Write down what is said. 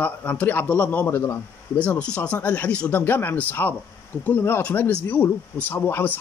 عن طريق عبد الله بن عمر رضي الله عنه. يبقى إذا الرسول صلى الله عليه وسلم قال الحديث قدام جمع من الصحابة، كل ما يقعد في مجلس بيقولوا، والصحابة.